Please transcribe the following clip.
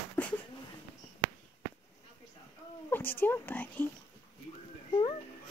What you doing, buddy? Hmm?